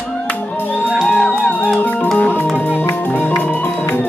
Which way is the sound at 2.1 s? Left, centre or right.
Left.